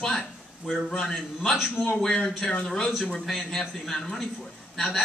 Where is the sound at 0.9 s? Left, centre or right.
Centre.